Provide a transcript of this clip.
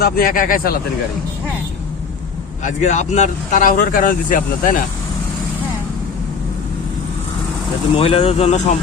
আপনি একা একাই চালাতেন গাড়ি? হ্যাঁ। আজকে আপনার তাড়াহুড়োর কারণে দিছি আপনার, তাই না? হ্যাঁ। যাতে মহিলাদের জন্য।